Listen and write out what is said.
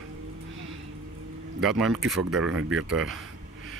De hát majd ki fog derülni, hogy bírta.